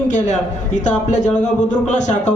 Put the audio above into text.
केल्या. इथं आपल्या जळगाव बुद्रुकला शाखा.